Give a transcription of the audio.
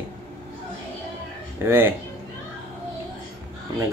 Bebe.